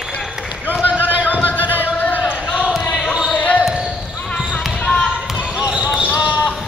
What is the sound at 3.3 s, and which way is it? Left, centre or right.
Basketball bounce, left.